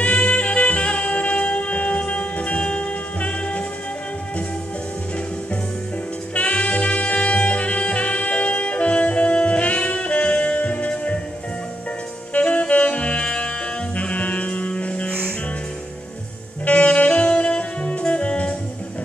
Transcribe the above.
(no speech)